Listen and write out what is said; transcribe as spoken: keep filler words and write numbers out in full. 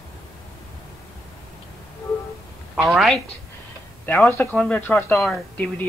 Alright, that was the Columbia TriStar D V D.